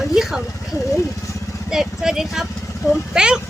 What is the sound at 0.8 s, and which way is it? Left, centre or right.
Speech, left.